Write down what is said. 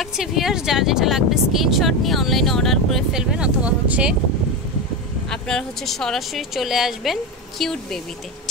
লাগছে ভিউয়ার্স, যার যেটা লাগবে স্ক্রিনশট নিয়ে অনলাইনে অর্ডার করে ফেলবেন, অথবা হচ্ছে আপনারা হচ্ছে সরাসরি চলে আসবেন কিউট বেবিতে।